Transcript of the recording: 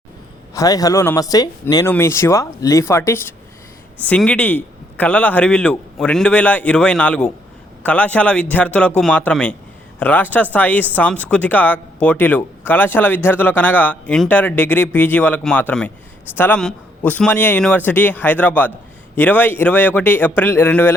Hi, hello, నమస్తే. నేను మీ Shiva, leaf artist. సింగిడి కళల హరివిల్లు 2024 కళాశాల విద్యార్థులకు మాత్రమే. రాష్ట్ర స్థాయి సాంస్కృతిక పోటీలు కళాశాల విద్యార్థులకు అనగా inter, degree, PG వాళ్ళకు మాత్రమే. స్థలం ఉస్మానియా యూనివర్సిటీ, హైదరాబాద్. 20, 21 ఏప్రిల్ రెండు వేల.